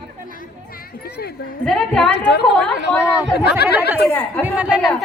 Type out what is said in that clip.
जरा ध्यान रखो, हाँ, कौन आंसर सबसे ज्यादा दे रहा है। अशोक भैया।